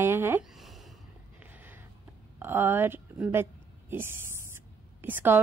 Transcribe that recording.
है और स्काउट।